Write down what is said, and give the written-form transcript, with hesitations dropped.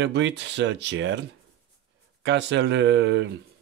Trebuit să-l cern ca să-l